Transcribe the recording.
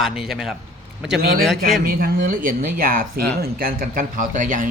นี่ใช่ไหมครับ มันจะมีเนื้อเข้ม มีทั้งเนื้อละเอียดเนื้อหยาบสีไม่เหมือนกันการเผาแต่ละอย่าง